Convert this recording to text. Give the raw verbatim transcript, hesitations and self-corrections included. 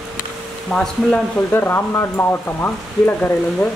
மஸ்மில்லான்னு சொல்லிட்டு ராம்நாட் மாவட்டமாக கீழக்கரையிலேருந்து.